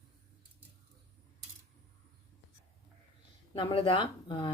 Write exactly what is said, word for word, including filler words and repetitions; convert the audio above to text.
നമ്മളിതാ.